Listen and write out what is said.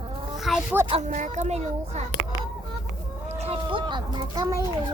ใครพูดออกมาก็ไม่รู้ค่ะ ใครพูดออกมาก็ไม่รู้